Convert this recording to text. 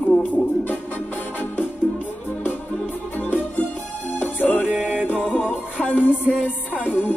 저래도 한 세상.